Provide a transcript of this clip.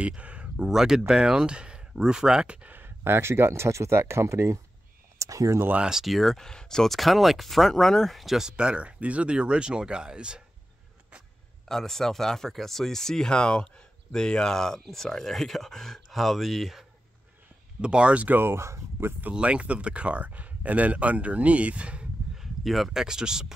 Ruggedbound roof rack. I actually got in touch with that company here in the last year. So it's kind of like Front Runner, just better. These are the original guys out of South Africa. So you see how they, sorry, there you go, how the bars go with the length of the car. And then underneath, you have extra support.